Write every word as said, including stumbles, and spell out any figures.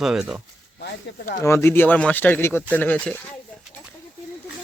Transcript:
হবে তো। আমার দিদি আবার মাস্টারগিরি করতে নেমেছে।